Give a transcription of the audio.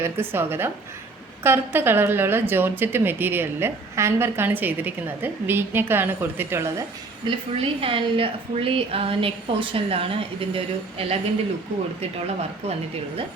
ഏവർക്കും സ്വാഗതം. കറുത്ത കളറിലുള്ള ജോർജറ്റ് മെറ്റീരിയലിൽ ഹാൻഡ് വർക്കാണ് ചെയ്തിരിക്കുന്നത്. വീ നെക്കാണ് കൊടുത്തിട്ടുള്ളത്. ഇതിൽ ഫുള്ളി നെക്ക് പോർഷനിലാണ് ഇതിന്റെ ഒരു എലഗന്റ് ലുക്ക് കൊടുത്തിട്ടുള്ള വർക്ക് വന്നിട്ടുള്ളത്.